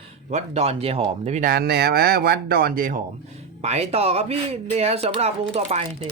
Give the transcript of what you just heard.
วัดดอนเยหอมนะพี่นั้นนะครับวัดดอนเยหอม ไปต่อครับพี่เนี่ยสำหรับวงต่อไป